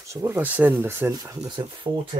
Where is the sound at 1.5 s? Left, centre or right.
Right.